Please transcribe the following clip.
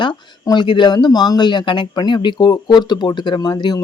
உங்களுக்கு இதில் வந்து மாங்கல்யம் கனெக்ட் பண்ணி அப்படியே கோர்த்து போட்டுக்கிற மாதிரி.